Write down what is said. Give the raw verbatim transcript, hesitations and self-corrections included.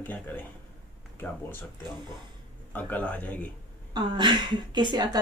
क्या करें, क्या बोल सकते हैं उनको, अकल आ जाएगी। Ah, कैसे अकल?